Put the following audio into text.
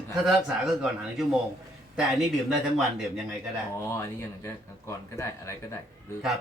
ถ้ารักษาก็ก่อนอาหาร1 ชั่วโมง แต่อันนี้ดื่มได้ทั้งวันดื่มยังไงก็ได้ อ๋ออันนี้ยังไงก็ได้ก่อนก็ได้อะไรก็ได้หรือ ครับ